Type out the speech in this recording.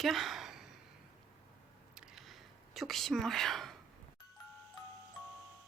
Çok işim var.